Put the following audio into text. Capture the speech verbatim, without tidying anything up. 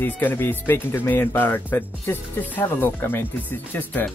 He's going to be speaking to me and Bharat, but just, just have a look. I mean, this is just a